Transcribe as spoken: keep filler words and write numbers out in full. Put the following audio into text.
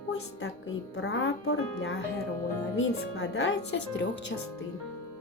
Ось такий прапор для героя. Він складається з трьох частин.